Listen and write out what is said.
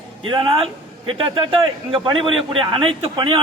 இதனால் கிட்டத்தட்ட இங்கு பணிபுரியக்கூடிய அனைத்து பணியாளர்.